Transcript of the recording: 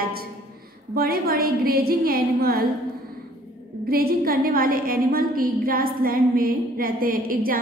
बड़े बड़े ग्रेजिंग करने वाले एनिमल की ग्रास लैंड में रहते हैं।